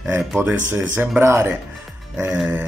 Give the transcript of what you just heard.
potesse sembrare.